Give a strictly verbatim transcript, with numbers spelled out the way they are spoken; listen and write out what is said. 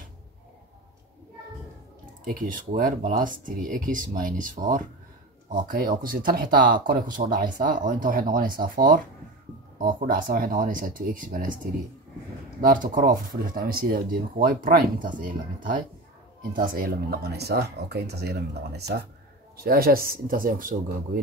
X square plus three x minus four. Okay, oo kusii tan xitaa koray kusoo dhacaysaa, oo inta waxay noqonaysaa four oo ku dhacsan waxay noqonaysaa two x plus three. Daarta kor waa furfuri kartaa ama sidaa udeed. Marka y prime intaas ayay lamid tahay, intaas ayay lamid noqonaysaa. Okay, intaas ayay lamid noqonaysaa. Su-aashaas intaas ayaan kusoo gabagabay.